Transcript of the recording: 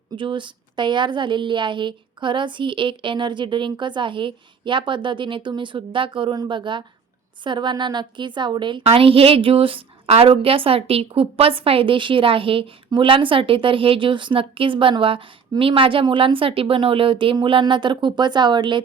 Juice तयार झालेली आहे. खरंच ही एक एनर्जी ड्रिंकच आहे. या पद्धतीने तुम्ही सुद्धा करून बघा, सर्वांना नक्कीच आवडेल. आणि हे ज्यूस आरोग्यासाठी खूपच फायदेशीर आहे. मुलांसाठी तर हे ज्यूस नक्कीच बनवा. मी माझ्या मुलांसाठी बनवले होते, मुलांना तर खूपच आवडले.